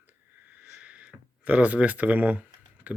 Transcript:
Зараз виставимо.